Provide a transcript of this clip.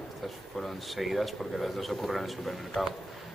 Estas fueron seguidas porque las dos ocurren en el supermercado.